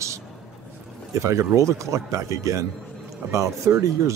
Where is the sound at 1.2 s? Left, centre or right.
Right.